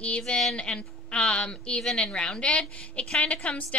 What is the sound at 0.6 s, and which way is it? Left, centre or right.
A woman's voice, left.